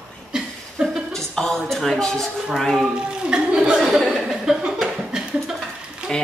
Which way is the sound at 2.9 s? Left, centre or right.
Centre.